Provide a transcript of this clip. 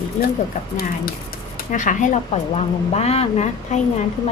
เรื่องเกี่ยวกับงานเนี่ยนะคะ ให้เราปล่อยวางลงบ้างนะไพ่งานขึ้นมา